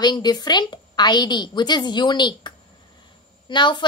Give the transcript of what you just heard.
Different ID, which is unique. Now for